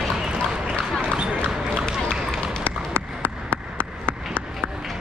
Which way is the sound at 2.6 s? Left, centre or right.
Left.